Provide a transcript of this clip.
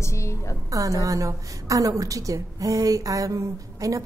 Áno, určite. Hej, aj.